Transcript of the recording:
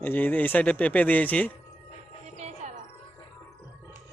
এই যে এই সাইডে পেঁপে দিয়েছি। পেঁপে চারা।